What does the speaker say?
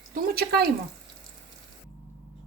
Тому чекаємо.